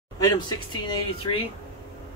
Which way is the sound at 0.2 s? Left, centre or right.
Centre.